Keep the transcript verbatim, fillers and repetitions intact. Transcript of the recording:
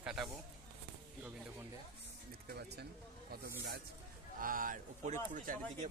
কাটাবো গোবিন্দকুণ্ডে। দেখতে পাচ্ছেন কত গাছ, আর উপরে পুরো চারিদিকে।